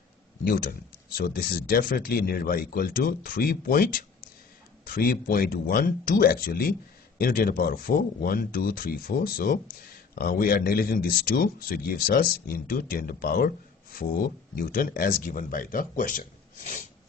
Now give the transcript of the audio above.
Newton. So this is definitely nearby equal to 3.12 actually into 10 to the power 4, 1, 2, 3, 4. So we are neglecting this 2, so it gives us into 10 to the power 4 Newton as given by the question.